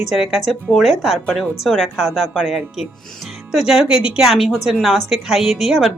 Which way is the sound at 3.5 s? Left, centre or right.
Centre.